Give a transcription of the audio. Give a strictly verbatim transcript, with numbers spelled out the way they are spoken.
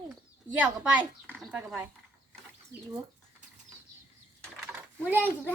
เยี่ยวก็ไป มันไปก็ไป อยู่ มื้อแรงสิไป